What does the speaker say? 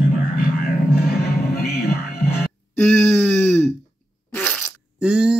Niemand.